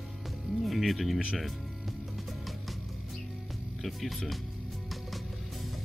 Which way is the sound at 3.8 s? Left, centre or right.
Centre.